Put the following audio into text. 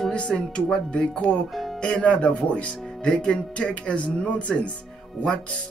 Listen to what they call another voice. They can take as nonsense what